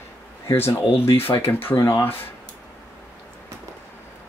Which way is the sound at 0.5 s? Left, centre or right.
Left.